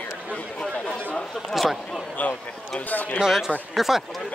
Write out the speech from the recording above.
He's fine. Oh, okay. No, Eric's fine. You're fine.